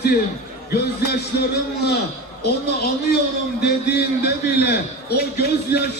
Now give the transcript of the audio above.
Gözyaşlarımla onu anıyorum dediğinde bile o gözyaş.